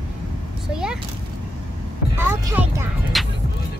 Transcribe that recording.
So yeah. Okay guys.